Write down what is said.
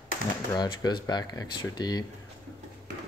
And that garage goes back extra deep.